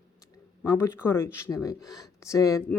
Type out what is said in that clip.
Мабуть, коричневий. Це, ну,